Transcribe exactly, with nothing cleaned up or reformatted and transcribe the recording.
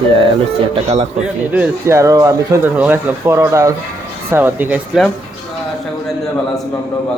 লইছি একটা কালা কফি রয়েছি। আরো আমি সন্ধ্যার সময় খাইছিলাম পরোটা, সাবাতি খাইছিলাম। আশা করি আপনারা ভালো আছেন, আমরাও ভালো।